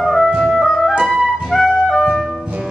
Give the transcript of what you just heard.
(no speech)